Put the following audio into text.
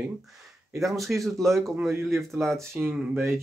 Ik dacht misschien is het leuk om jullie even te laten zien een beetje.